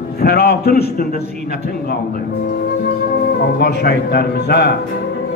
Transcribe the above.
Fəratın üstündə zinətin qaldı. Allah şəhidlərimizə.